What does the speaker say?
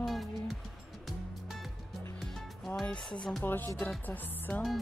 Olha essas ampolas de hidratação.